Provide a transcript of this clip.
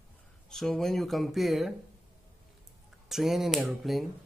So when you compare train and aeroplane,